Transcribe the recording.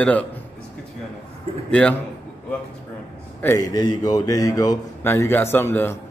It up. It's Cuchiana. Yeah. Work experience. Hey, there you go. There you go. Now you got something to.